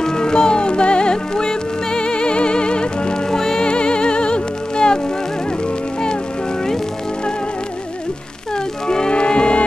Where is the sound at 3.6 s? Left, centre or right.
Left.